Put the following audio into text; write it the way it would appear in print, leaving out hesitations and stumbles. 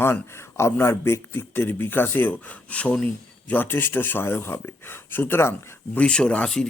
হন, আপনার ব্যক্তিত্বের বিকাশেও শনি যথেষ্ট সহায়ক হবে। সুতরাং বৃষ রাশির